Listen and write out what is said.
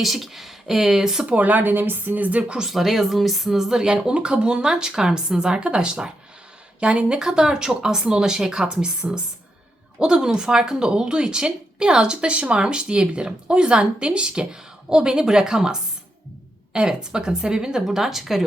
Değişik sporlar denemişsinizdir, kurslara yazılmışsınızdır. Yani onu kabuğundan çıkarmışsınız arkadaşlar. Yani ne kadar çok aslında ona şey katmışsınız. O da bunun farkında olduğu için birazcık da şımarmış diyebilirim. O yüzden demiş ki o beni bırakamaz. Evet, bakın sebebini de buradan çıkarıyoruz.